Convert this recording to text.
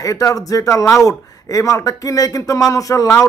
এটার যেটা লাউড, এই মালটা কিনে কিন্তু মানুষের লাউড।